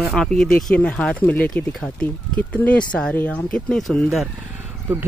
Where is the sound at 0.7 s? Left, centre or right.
Centre.